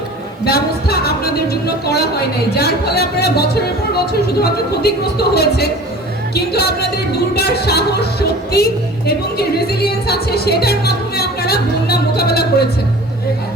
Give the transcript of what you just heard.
ব্যবস্থা আপনাদের জন্য করা হয় নাই, যার ফলে আপনারা বছরের পর বছর শুধুমাত্র ক্ষতিগ্রস্ত হয়েছে, কিন্তু আপনাদের দুর্বার সাহস, শক্তি এবং যে রেজিলিয়েন্স আছে সেটার মাধ্যমে আপনারা বন্যা মোকাবেলা করেছেন।